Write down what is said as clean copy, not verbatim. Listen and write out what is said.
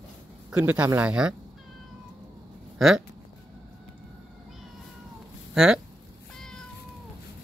ขึ้นไปทำอะไรฮะ ฮะ ฮะ